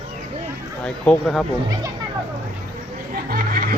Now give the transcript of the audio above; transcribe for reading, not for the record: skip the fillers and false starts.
ขายโค้กนะครับผม